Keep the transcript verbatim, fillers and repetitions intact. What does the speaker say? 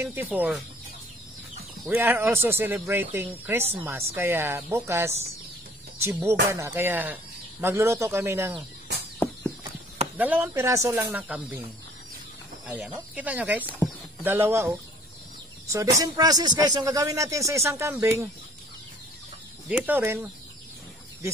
twenty-four, we are also celebrating Christmas. Kaya bukas, Chibuga na. Kaya magluluto kami ng dalawang piraso lang ng kambing. Ayan, oh. Kita nyo guys? Dalawa, oh. So the same process guys, yung gagawin natin sa isang kambing, dito rin.